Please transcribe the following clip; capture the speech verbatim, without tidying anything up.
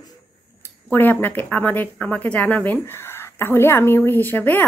করে আপনাকে আমাদের আমাকে জানাবেন, তাহলে আমি ওই হিসাবে।